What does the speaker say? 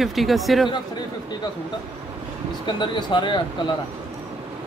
50 का सिर्फ। सिर्फ 350 का सूट है। इसके अंदर ये सारे कलर हैं।